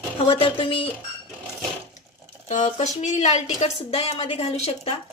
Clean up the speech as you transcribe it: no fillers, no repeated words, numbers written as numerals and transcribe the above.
हवं तर तुम्ही कश्मीरी लाल तिखटसुद्धा यामध्ये घालू शकता.